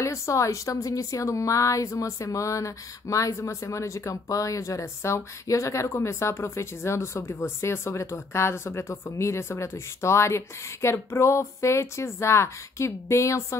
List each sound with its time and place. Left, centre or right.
0.0 s speech: left